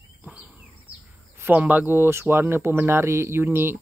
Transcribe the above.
Form bagus, warna pun menarik, unik.